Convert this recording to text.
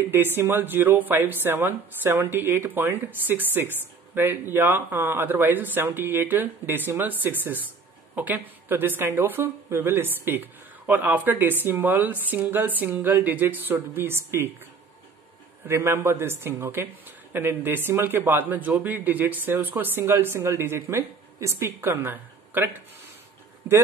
Decimal 057 78.66, right, या otherwise 78.66. Okay, तो this kind of we will speak. और after decimal single single digit should be speak. Remember this thing, okay. यानी decimal के बाद में जो भी digits है उसको single single digit में speak करना है, correct. There.